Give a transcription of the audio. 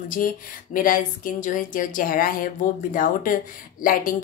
मुझे मेरा स्किन जो है, जो चेहरा है वो विदाउट लाइटिंग।